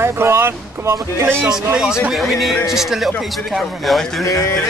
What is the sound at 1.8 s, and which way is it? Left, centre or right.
Speech, centre.